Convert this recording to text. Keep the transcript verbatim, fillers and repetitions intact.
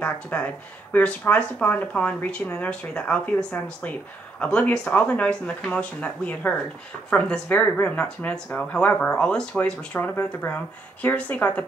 Back to bed. We were surprised to find upon reaching the nursery that Alfie was sound asleep, oblivious to all the noise and the commotion that we had heard from this very room not two minutes ago. However, all his toys were strewn about the room. Curiously got the